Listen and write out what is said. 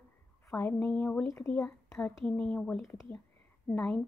5 नहीं है वो लिख दिया, 13 नहीं है वो लिख दिया, 9।